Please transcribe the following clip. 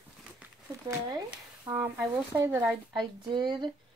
today. I will say that I did